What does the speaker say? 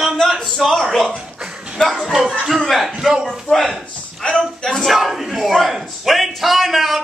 I'm not sorry. Look, you're not supposed to do that. You know we're friends. I don't. That's We're not anymore. Friends. Wait, time out.